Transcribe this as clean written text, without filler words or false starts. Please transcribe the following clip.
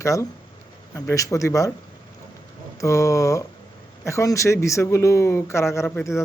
বিকাল, বৃহস্পতিবার। তো এখন সেই ভিসাগুলো কারা কারা পেতে।